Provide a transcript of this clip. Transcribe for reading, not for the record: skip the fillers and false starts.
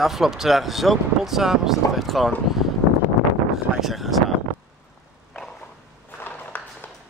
De afgelopen 2 dagen zo kapot s'avonds dat we echt gewoon gelijk zijn gaan slapen.